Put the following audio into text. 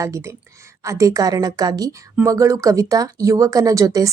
ಆಗಿದೆ. ಅದೇ ಕಾರಣಕ್ಕಾಗಿ ಮಗಳು ಕವಿತಾ ಯುವಕನ ಜೊತೆ.